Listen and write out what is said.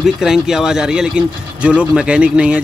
भी क्रैंक की आवाज़ आ रही है, लेकिन जो लोग मैकेनिक नहीं है।